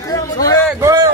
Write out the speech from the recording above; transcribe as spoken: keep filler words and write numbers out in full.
Go ahead, go ahead.